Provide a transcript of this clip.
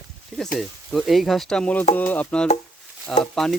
ঠিক আছে। তো এই ঘাসটা মূলত আপনার পানি।